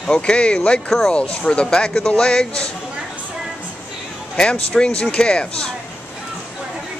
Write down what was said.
Okay, leg curls for the back of the legs, hamstrings and calves.